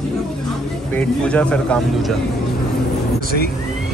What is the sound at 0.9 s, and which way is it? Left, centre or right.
Speech, centre.